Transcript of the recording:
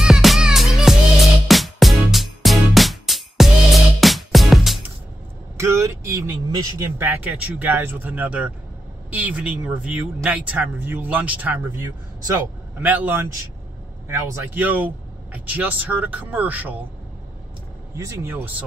Good evening, Michigan. Back at you guys with another evening review, nighttime review, lunchtime review. So, I'm at lunch, and I was like, yo, I just heard a commercial. Using yo is so